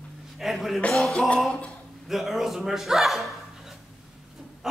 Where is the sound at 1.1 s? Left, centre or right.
Left.